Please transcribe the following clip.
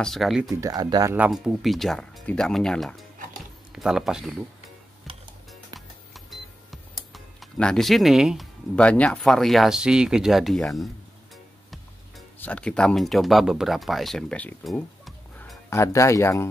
Sekali tidak ada lampu pijar, tidak menyala. Kita lepas dulu. Nah, di sini banyak variasi kejadian saat kita mencoba beberapa SMPS itu. Ada yang